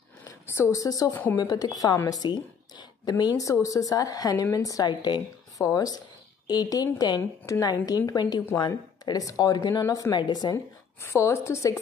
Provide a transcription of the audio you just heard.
Sources of homeopathic pharmacy. The main sources are Hahnemann's writing. First, 1810 to 1921, that is Organon of Medicine, 1st to 6th.